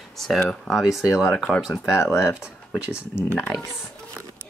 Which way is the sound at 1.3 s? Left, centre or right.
Centre.